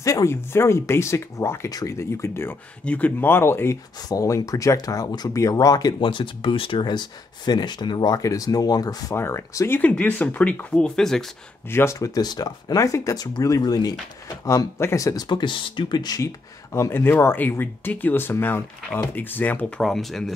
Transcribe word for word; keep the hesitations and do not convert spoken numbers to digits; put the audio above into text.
Very, very basic rocketry that you could do. You could model a falling projectile, which would be a rocket once its booster has finished and the rocket is no longer firing. So you can do some pretty cool physics just with this stuff. And I think that's really, really neat. Um, like I said, this book is stupid cheap, um, and there are a ridiculous amount of example problems in this.